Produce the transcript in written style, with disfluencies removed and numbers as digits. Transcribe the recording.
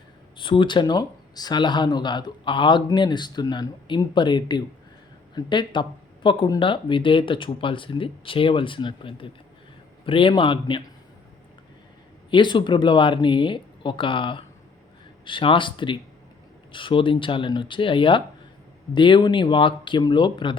సూచనో సలహానో కాదు, ఆజ్ఞనిస్తున్నాను. ఇంపరేటివ్ అంటే తప్పకుండా విధేయత చూపాల్సింది, చేయవలసినటువంటిది. ప్రేమ ఆజ్ఞ. యేసు ప్రభుల వారిని ఒక శాస్త్రి శోధించాలని వచ్చి, అయ్యా, దేవుని వాక్యంలో.